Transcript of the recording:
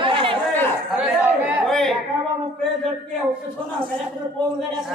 30 దొరికి ఒప్పించుకున్నాం. కలెక్టర్ పోగు.